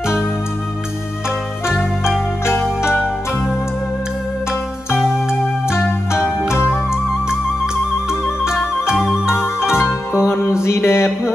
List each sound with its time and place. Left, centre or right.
2.4 s music: left
5.8 s music: left
8.1 s music: centre
9.3 s music: left
10.6 s mantra: left